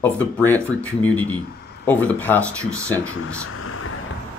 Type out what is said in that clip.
Of the Brantford community over the past 2 centuries.